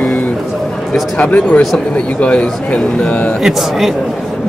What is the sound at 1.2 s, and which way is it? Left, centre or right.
Speech, left.